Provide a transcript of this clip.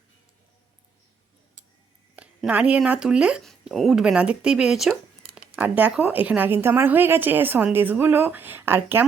নাড়িয়ে না তুললে উঠবে না, দেখতেই পেয়েছো। আর দেখো এখানে কিন্তু আমার হয়ে গেছে সন্দেশগুলো। আর কেমন।